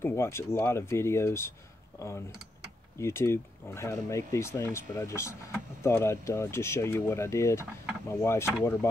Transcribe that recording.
You can watch a lot of videos on YouTube on how to make these things, but I thought I'd just show you what I did. My wife's water bottle.